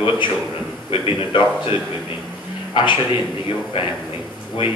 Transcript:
Your children. We've been adopted, we've been ushered into your family. We